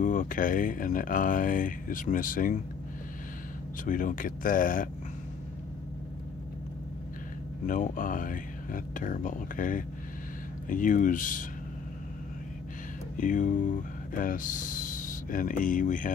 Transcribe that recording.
Okay, and the I is missing, so we don't get that. No I. That's terrible. Okay. Use. U, S, N, E. We have.